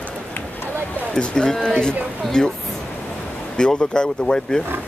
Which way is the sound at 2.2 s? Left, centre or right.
Centre.